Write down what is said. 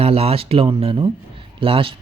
లాస్ట్లో ఉన్నాను. లాస్ట్.